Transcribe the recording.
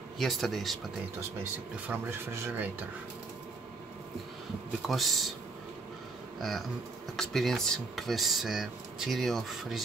Yesterday's potatoes, basically, from refrigerator. Because I'm experiencing this theory of